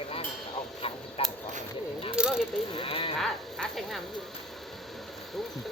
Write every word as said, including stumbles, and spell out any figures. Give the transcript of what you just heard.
ล่างเอาถังที่ตั้งของ อยู่เราเฮ็ดไปนี่หาหาแท่งน้ำอยู่ สูง.